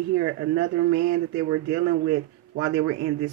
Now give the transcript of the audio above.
Here, another man that they were dealing with while they were in this